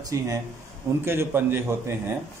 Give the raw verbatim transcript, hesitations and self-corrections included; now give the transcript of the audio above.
पक्षी हैं उनके जो पंजे होते हैं।